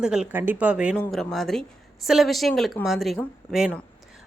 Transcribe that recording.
கண்டிப்பாக வேணுங்கிற மாதிரி சில விஷயங்களுக்கு மாந்திரீகம் வேணும்.